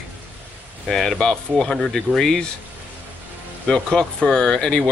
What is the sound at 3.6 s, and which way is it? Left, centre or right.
Speech, centre.